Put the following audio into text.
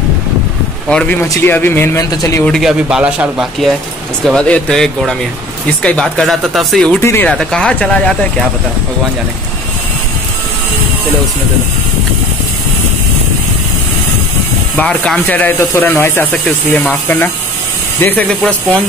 और भी मछली अभी मेन मेन तो चलिए उठ गया, अभी बाला शार्क बाकी है। उसके बाद ये तो एक गोड़ा में है, इसका ही बात कर रहा था तब से ये उठ ही नहीं रहा था, कहाँ चला जाता है क्या पता, भगवान जाने। चलो उसमें चलो, बाहर काम चल रहा है तो थोड़ा नॉइस आ सकते है, उसके लिए माफ करना। देख सकते पूरा स्पॉन्ज।